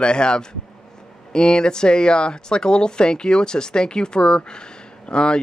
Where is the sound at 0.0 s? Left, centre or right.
Left.